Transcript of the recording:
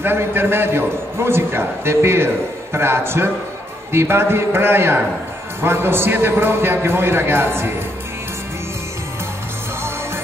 Livello intermedio, musica The Beer Track di Buddy Bryan. Quando siete pronti anche voi ragazzi.